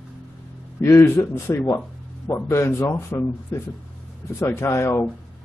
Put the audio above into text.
use it and see what burns off, and if it's okay, I'll